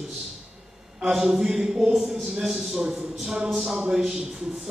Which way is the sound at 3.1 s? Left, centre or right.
Centre.